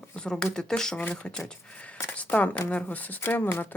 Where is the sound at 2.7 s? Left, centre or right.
Centre.